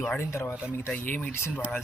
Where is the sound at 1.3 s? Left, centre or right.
Left.